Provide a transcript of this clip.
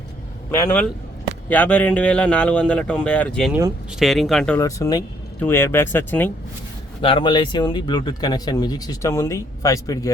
Manual, 52,496 genuine. Steering controllers ఉన్నాయి, two air bags వచ్చినాయి, normal AC ఉంది, Bluetooth connection, music system ఉంది, 5 speed gear.